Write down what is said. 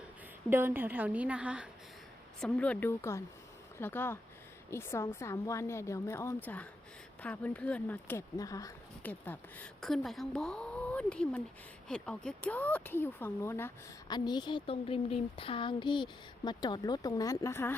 เดินแถวๆนี้นะคะ สำรวจดูก่อน แล้วก็อีก2-3วันเนี่ยเดี๋ยวแม่อ้อมจะพาเพื่อนๆมาเก็บนะคะ เก็บแบบขึ้นไปข้างบนที่มันเห็ดออกเยอะๆที่อยู่ฝั่งโน้นนะ อันนี้แค่ตรงริมทางที่มาจอดรถตรงนั้นนะคะ